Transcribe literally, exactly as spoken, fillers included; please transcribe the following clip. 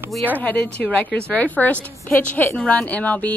We are headed to Ryker's very first pitch, hit, and run M L B.